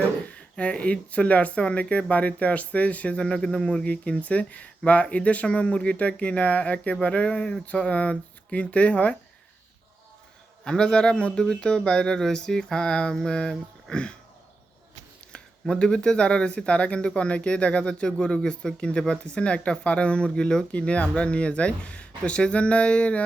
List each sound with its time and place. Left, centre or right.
0.3 s speech: left
3.2 s speech: left
3.8 s speech: left
5.6 s speech: left
7.3 s speech: centre
7.6 s speech: left
10.6 s speech: centre
15.6 s speech: left
20.7 s speech: left